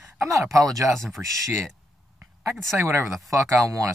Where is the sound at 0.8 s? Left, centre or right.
Centre.